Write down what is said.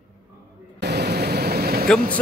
Kümtsü.